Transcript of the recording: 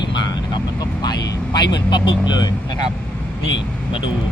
มานะครับ มันก็ไปเหมือนปลาบึกเลยนะครับ นี่มาดู